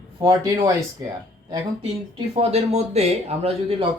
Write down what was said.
14 Y square. এখন তিনটি পদের মধ্যে আমরা যদি লক্ষ্য